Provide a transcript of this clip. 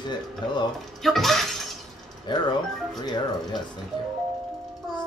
Shit. Hello. Arrow. Free arrow. Yes, thank you.